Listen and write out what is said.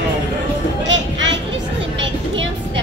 I usually make him step.